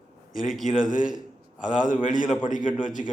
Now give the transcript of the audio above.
இருக்கிறது. அதாவது வெளியில் படிக்கட்டு வச்சு.